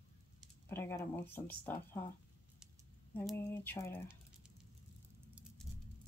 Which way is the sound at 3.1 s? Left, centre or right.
Centre.